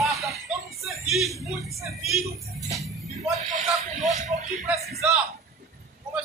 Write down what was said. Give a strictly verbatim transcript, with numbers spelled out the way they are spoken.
Estamos sentido, muito sentido, e pode contar conosco o que precisar. Como a